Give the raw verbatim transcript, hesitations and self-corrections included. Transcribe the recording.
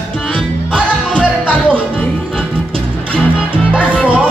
Olha como ele tá gordinho. É forte.